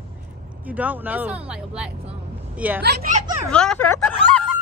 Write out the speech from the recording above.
You don't know. It's something like a black song. Yeah. Black Panther! Black Panther.